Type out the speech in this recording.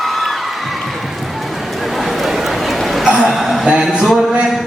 Dance പോലെ.